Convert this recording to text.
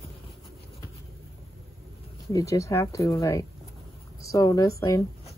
You just have to like sew this in.